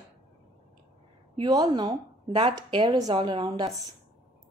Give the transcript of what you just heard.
You all know that air is all around us.